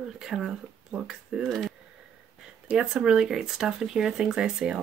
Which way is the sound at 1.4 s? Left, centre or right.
Centre.